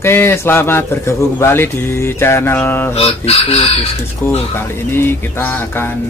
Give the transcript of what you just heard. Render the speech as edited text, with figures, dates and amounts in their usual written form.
Oke, selamat bergabung kembali di channel Hobiku Bisnisku. Kali ini kita akan